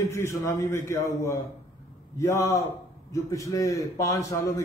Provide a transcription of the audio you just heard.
Tree tsunami में क्या हुआ, या जो पिछले 5 सालों में।